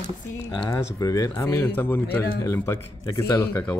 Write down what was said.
Sí. Ah, súper bien. Ah, miren, está bonito el empaque. Y aquí están los cacahuates.